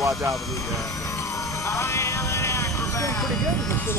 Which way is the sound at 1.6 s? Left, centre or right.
Left.